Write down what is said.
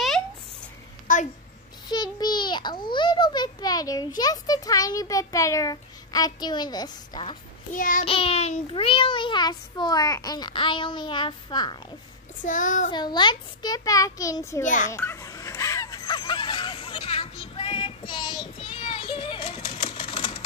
Kids should be a little bit better, just a tiny bit better at doing this stuff. Yeah. And Bree only has 4, and I only have 5. So let's get back into it. Happy birthday to you.